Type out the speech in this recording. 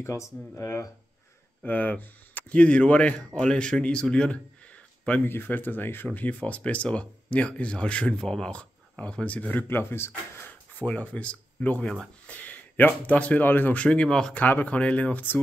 Die ganzen hier die Rohre alle schön isolieren. Bei mir gefällt das eigentlich schon hier fast besser, aber ja, ist halt schön warm auch. Auch wenn es hier der Rücklauf ist, Vorlauf ist noch wärmer. Ja, das wird alles noch schön gemacht, Kabelkanäle noch zu.